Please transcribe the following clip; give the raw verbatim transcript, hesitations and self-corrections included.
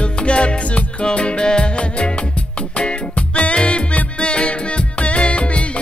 You've got to come back. Baby, baby, baby.